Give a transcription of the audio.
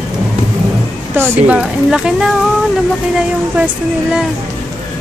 Ito, di ba? Ang laki na, oh. Lumaki na yung pwesto nila.